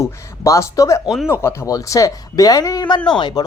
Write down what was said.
বাস্তবে অন্য কথা বলছে। বেআইনি নির্মাণ নয়, বরং।